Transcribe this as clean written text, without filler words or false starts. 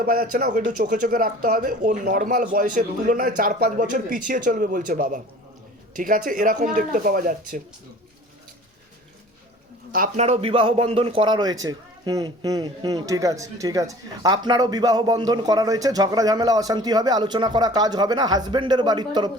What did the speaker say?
পাওয়া যাচ্ছে না, ওকে একটু চোখে চোখে রাখতে হবে। ও নর্মাল বয়সের তুলনায় 4-5 বছর পিছিয়ে চলবে বলছে বাবা, ঠিক আছে, এরকম দেখতে পাওয়া যাচ্ছে। আপনারও বিবাহ বন্ধন করা রয়েছে। হুম হুম হুম ঠিক আছে, ঠিক আছে। আপনারও বিবাহ বন্ধন করা রয়েছে। ঝগড়া ঝামেলা অশান্তি হবে, আলোচনা করা কাজ হবে না হাজবেন্ডের বাড়ির তরফ।